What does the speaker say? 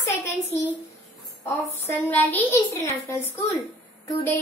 Second C of Sun Valley International School. Today